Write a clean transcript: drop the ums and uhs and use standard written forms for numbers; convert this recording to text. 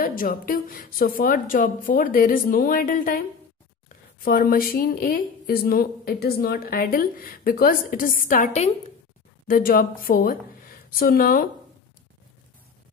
Job 2. So for job 4 there is no idle time. For machine A it is not idle because it is starting the job 4. So now